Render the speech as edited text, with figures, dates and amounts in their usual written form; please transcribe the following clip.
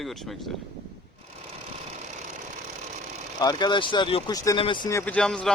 Görüşmek üzere. Arkadaşlar, yokuş denemesini yapacağımız